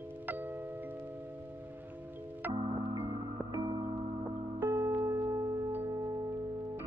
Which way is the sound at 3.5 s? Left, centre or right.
Right.